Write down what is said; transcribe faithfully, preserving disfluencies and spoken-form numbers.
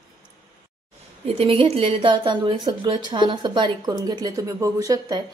इथे मी घेतलेले डाळ तांदूळ हे सगळं छान असं बारीक करून घेतले, तुम्ही बघू शकताय.